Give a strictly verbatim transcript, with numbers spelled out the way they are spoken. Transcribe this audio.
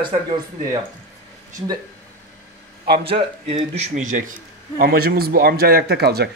Arkadaşlar görsün diye yaptım. Şimdi amca e, düşmeyecek. Amacımız bu. Amca ayakta kalacak.